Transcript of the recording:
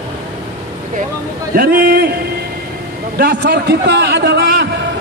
Jadi dasar kita adalah